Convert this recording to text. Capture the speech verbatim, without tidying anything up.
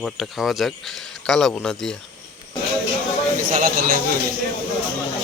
খাবারটা খাওয়া যাক কালাভুনা দিয়া।